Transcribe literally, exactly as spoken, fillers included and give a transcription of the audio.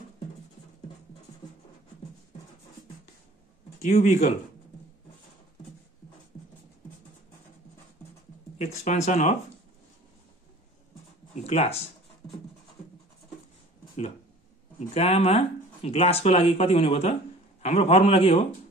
Cubical expansion of glass. ल, gamma ग्लासको लागि कति हुने भयो त? हाम्रो फर्मुला के हो?